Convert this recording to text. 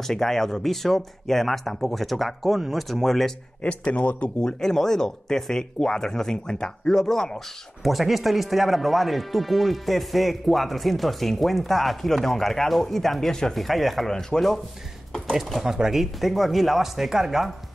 Se cae a otro piso y además tampoco se choca con nuestros muebles este nuevo Too Cool, el modelo TC450. ¡Lo probamos! Pues aquí estoy listo ya para probar el Too Cool TC450. Aquí lo tengo cargado y también, si os fijáis, voy a dejarlo en el suelo. Esto lo dejamos por aquí. Tengo aquí la base de carga.